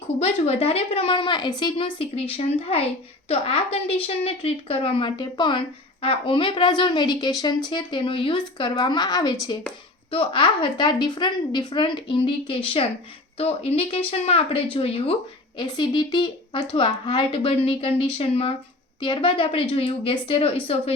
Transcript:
ખૂબ જ વધારે પ્રમાણમાં એસિડનું સિક્રિશન થાય તો આ કન્ડિશનને ટ્રીટ કરવા માટે પણ આ ઓમેપ્રાઝોલ મેડિકેશન છે તેનો યુઝ કરવામાં આવે છે. તો આ હતા different different indication. તો ઇન્ડિકેશનમાં આપણે જોયું એસિડિટી અથવા હાર્ટબર્નની કન્ડિશનમાં, ત્યારબાદ આપણે જોયું ગેસ્ટ્રો.